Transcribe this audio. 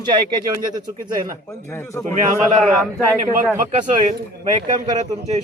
ऐकायचे म्हणजे ते चुकीचं आहे ना. तुम्ही आम्हाला नाही, नाही, मग कसं होईल? मग एक काम करा, तुमचे.